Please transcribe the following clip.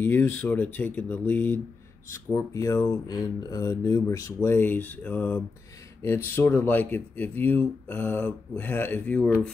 You sort of taking the lead, Scorpio, in numerous ways. It's sort of like if you were